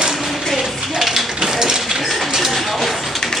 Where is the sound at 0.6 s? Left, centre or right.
Centre.